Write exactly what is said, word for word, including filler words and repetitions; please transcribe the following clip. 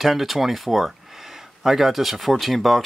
ten to twenty-four. I got this for fourteen bucks.